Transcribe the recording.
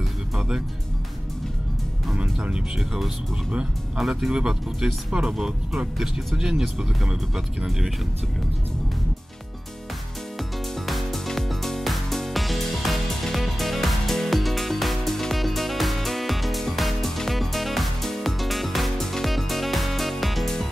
Jest wypadek. Momentalnie przyjechały służby, ale tych wypadków to jest sporo, bo praktycznie codziennie spotykamy wypadki na 95.